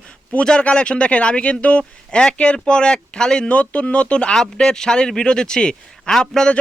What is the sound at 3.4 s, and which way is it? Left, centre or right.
Speech, left.